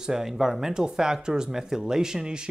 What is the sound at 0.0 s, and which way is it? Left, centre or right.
Speech, centre.